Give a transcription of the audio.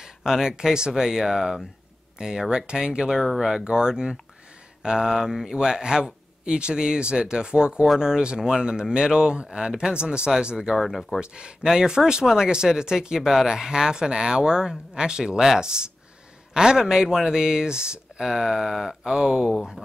On a case of a rectangular garden, you have each of these at four corners and one in the middle. Depends on the size of the garden, of course. Now, your first one, like I said, it takes you about a half an hour, actually less. I haven't made one of these, oh,